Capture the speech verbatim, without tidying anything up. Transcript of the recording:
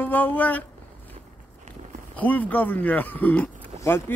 В В. Хуй в говне. Подписывайтесь.